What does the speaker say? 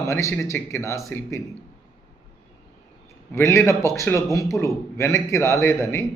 మనిషిని చెక్కిన శిల్పిని. వెళ్ళిన పక్షుల గుంపులు వెనక్కి రాలేదని.